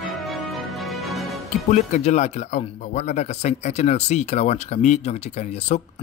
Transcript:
Ki pulit ka jylla ki la ong ba wat lada ka seng HNLC ka la wan sha ka miej jong ka jingkren ïasuk.